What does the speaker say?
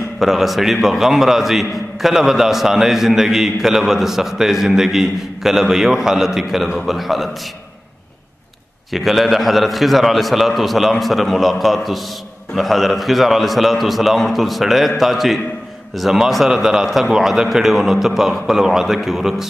پر هغه سړي به غم راځي. کله به د اسانۍ زندگی، کله به د سختۍ زندگی، کله به یو حالت، کله به بل حالت. چې کله د حضرت خضر علیه الصلاة والسلام سره ملاقات، نو حضرت خضر علیه الصلاة والسلام ورته سړی، تا چې زما سره د راتګ وعده کړې و، نو ته په خپل وعده کې ورک.